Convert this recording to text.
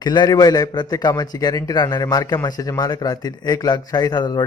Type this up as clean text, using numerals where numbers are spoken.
खिल्लारी बैल आहे, प्रत्येक कामाची गॅरंटी राहणारे, मारक्या माशाचे मालक राहतील. 1,40,000.